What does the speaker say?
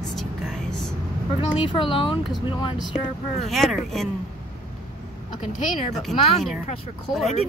You guys. We're gonna leave her alone because we don't want to disturb her. We had her in a container, but Mom didn't press record. But I didn't.